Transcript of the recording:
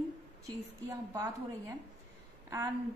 चीज़ की यहाँ बात हो रही है। एंड।